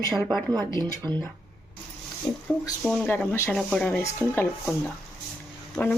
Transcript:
నిమిషాల పాటు మగ్గించుకుందాం. ఇప్పుడు ఒక స్పూన్ గరం మసాలా కూడా వేసుకుని కలుపుకుందాం. మనం.